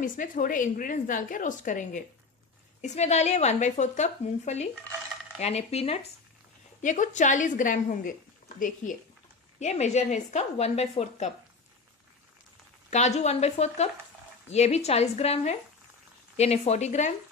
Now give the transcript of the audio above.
इसमें थोड़े इंग्रेडिएंट्स डाल के रोस्ट करेंगे। इसमें डालिए 1/4 कप मूंगफली यानी पीनट्स, ये कुछ 40 ग्राम होंगे। देखिए ये मेजर है इसका 1/4 कप। काजू 1/4 कप, ये भी 40 ग्राम है यानी 40 ग्राम।